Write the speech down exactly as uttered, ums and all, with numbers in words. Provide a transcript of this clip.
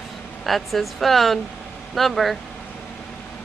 That's his phone number.